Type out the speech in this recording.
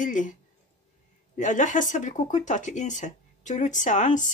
على حسب الكوكوط تاع الإنسان، ثلث ساعة، نص.